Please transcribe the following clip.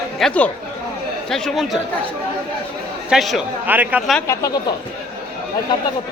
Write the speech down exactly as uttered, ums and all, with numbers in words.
এত চারশো পঞ্চাশ, চারশো। আরে কাতলা, কাতলা কত? আর কাতলা কত?